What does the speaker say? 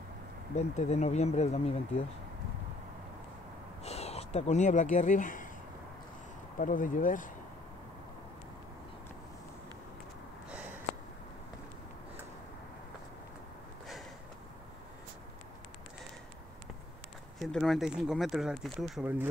20 de noviembre del 2022. Está con niebla aquí arriba. Paró de llover. 195 metros de altitud sobre el nivel.